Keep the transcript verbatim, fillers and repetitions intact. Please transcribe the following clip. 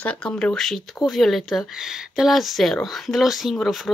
Că am reușit cu o violetă de la zero, de la o singură.